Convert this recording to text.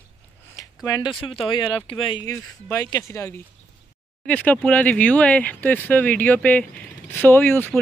Comment से बताओ यार आपकी भाई की बाइक कैसी लग रही। इसका पूरा रिव्यू है तो इस वीडियो पे 100 व्यूज़ पूरे।